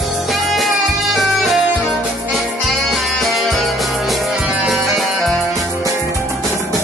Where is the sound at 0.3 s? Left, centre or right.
Centre.